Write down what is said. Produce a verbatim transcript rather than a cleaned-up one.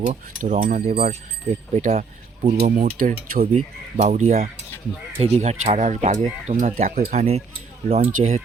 তো রওনা দেবার এটা পূর্ব মুহূর্তের ছবি, বাউরিয়া ফেরিঘাট ছাড়ার আগে। তোমরা দেখো এখানে লঞ্চ।